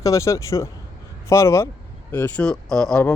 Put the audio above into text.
Arkadaşlar şu far var. Şu araba.